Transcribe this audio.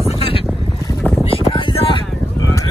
你看一下。